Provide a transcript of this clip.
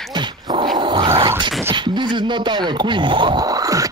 This is not our queen.